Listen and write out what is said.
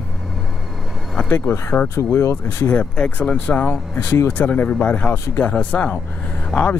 I think it was Her Two Wheels, and she had excellent sound, and she was telling everybody how she got her sound. Obviously,